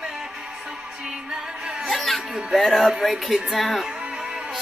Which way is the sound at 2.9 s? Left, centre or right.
Centre.